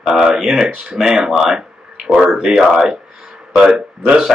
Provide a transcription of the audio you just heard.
Unix command line, or VI, but this